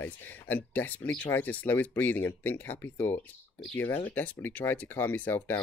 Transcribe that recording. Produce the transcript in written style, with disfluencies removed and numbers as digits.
And desperately tried to slow his breathing and think happy thoughts. But if you've ever desperately tried to calm yourself down,